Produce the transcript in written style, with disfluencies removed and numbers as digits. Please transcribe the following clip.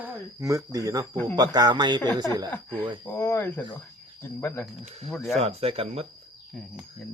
มึกดีเนาะปูปากกาไม่เป็นสิแหละปูเอ้ย โอ้ยสนุกกินเบิดเลยบ่เหลือ สอดใส่กันหมด นี่เห็น